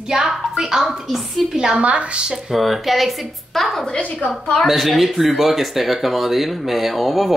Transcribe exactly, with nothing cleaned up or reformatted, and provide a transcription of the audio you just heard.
Gap, tu sais, entre ici puis la marche. Ouais. Puis avec ses petites pattes, on dirait j'ai comme peur. Ben, je l'ai mis plus bas que c'était recommandé, là, mais on va voir.